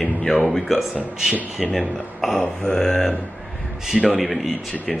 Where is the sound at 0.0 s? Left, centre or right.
Centre.